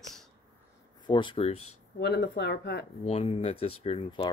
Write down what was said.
Four screws. One in the flower pot. One that disappeared in the flower.